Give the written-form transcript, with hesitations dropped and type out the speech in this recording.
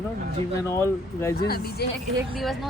Gym and all guys. બીજે એક દિવસનો.